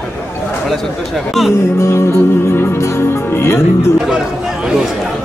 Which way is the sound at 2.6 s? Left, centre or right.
Left.